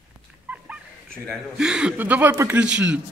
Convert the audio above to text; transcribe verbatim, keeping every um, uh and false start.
Че, реально? Ну давай покричи.